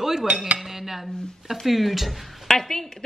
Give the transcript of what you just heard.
Enjoyed working in a food. I think